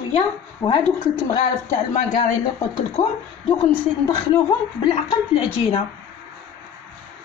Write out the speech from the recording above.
شوية، وهادوك 3 مغارف تاع المارغرين اللي قلت لكم دوك ندخلوهم بالعقل في العجينة.